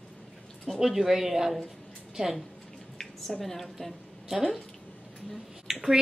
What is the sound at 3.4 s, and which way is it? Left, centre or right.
Speech, centre.